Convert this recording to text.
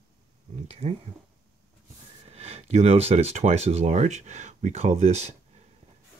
Okay. You'll notice that it's twice as large. We call this